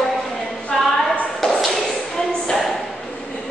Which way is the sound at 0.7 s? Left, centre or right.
Centre.